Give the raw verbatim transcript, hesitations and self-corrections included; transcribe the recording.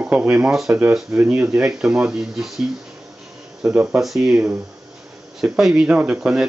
Encore vraiment, ça doit venir directement d'ici. Ça doit passer. Euh, c'est pas évident de connaître.